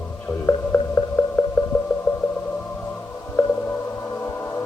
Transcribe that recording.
절합니다.